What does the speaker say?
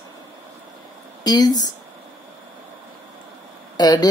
Is added.